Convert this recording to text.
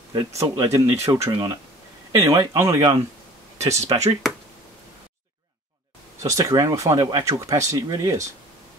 They thought they didn't need filtering on it. Anyway, I'm going to go and test this battery. So stick around, we'll find out what actual capacity it really is.